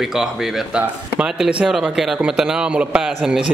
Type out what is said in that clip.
Kahvia vetää. Mä ajattelin seuraava kerran, kun mä tänne aamulla pääsen, niin.